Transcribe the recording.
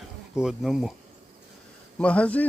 По одному магазину.